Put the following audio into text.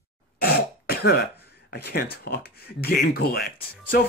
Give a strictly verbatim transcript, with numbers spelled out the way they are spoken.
I can't talk. Game Collect. So